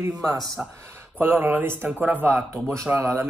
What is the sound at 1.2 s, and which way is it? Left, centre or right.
Speech, right.